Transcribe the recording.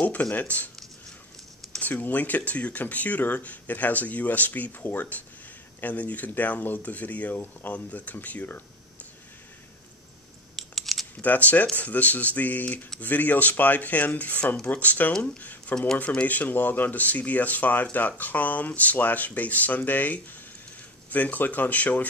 Open it to link it to your computer. It has a USB port, and then you can download the video on the computer. That's it. This is the Video Spy Pen from Brookstone. For more information, log on to cbs5.com/basesunday. Then click on Show